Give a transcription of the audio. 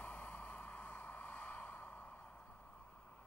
(no speech)